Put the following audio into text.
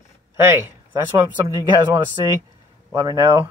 Hey, if that's something you guys want to see, let me know.